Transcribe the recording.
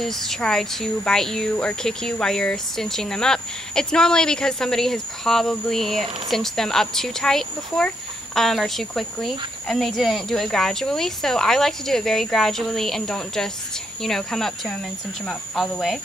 Try to bite you or kick you while you're cinching them up. It's normally because somebody has probably cinched them up too tight before, or too quickly, and they didn't do it gradually. So I like to do it very gradually and don't just, you know, come up to them and cinch them up all the way.